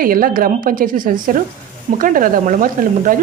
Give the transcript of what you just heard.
ಎಲ್ಲ ಗ್ರಾಮ ಪಂಚಾಯಿತಿ ಸದಸ್ಯರು, ಮುಖಂಡರಾದ ಮಳಮಾಚಿನಲ್ಲಿ ಮುನಿರಾಜು.